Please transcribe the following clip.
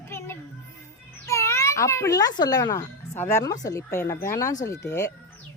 அப்படிலாம் சொல்ல வேணாம், சாதாரணமாக சொல்லு. இப்போ என்ன வேணான்னு சொல்லிட்டு.